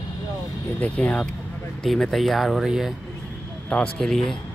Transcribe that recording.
ये देखें आप, टीमें तैयार हो रही है टॉस के लिए।